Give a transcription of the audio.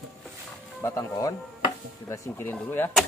Batang pohon kita singkirin dulu ya.